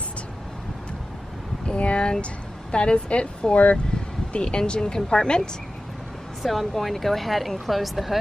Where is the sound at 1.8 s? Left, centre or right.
Left.